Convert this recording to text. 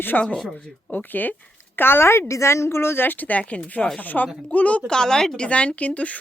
সহ। ওকে, কালার ডিজাইনগুলো জাস্ট দেখেন, সবগুলো কালার ডিজাইন কিন্তু।